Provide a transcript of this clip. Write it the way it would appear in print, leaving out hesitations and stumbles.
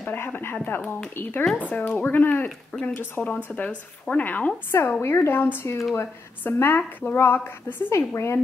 But I haven't had that long either. So we're gonna just hold on to those for now. So we are down to some MAC, Lorac. This is a